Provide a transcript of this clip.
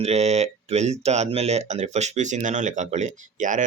ಅಂದರೆ 12th ಆದಮೇಲೆ, ಅಂದರೆ ಫಸ್ಟ್ PUCಯಿಂದನೂ ಲೆಕ್ಕ ಹಾಕೊಳ್ಳಿ, ಯಾರ್ಯಾರು.